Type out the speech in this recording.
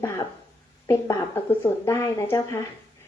บาปอกุศลได้นะเจ้าคะ